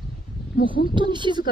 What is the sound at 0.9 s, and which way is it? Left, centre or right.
Speech, centre.